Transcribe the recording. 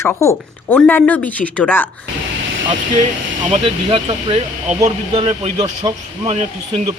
সহ অন্যান্য বিশিষ্টরা। আজকে আমাদের দীঘা চক্রে অবর বিদ্যালয় পরিদর্শক সম্মানীয় কৃষ্ণেন্দু।